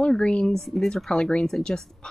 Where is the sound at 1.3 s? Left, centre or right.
Centre.